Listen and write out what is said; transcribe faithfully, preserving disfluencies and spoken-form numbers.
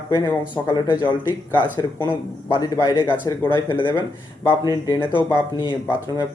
রাখবেন এবং সকালে উঠে জলটি গাছের কোনো বাড়ির বাইরে গাছের গোড়ায় ফেলে দেবেন, বা আপনি ড্রেনেতেও বা আপনি বাথরুমে।